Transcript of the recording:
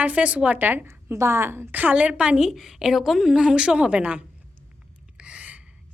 Surface water বা খালের পানি এরকম ধ্বংস হবে না।